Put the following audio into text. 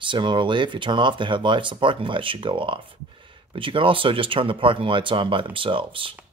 Similarly, if you turn off the headlights, the parking lights should go off. But you can also just turn the parking lights on by themselves.